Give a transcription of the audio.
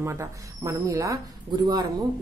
అనమాట. మనం ఇలా గురువారము.